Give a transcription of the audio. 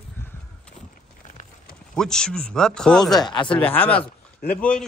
Bu tish buzmabdi. Qo'zi, Asilbek, hammasi. Liboyni.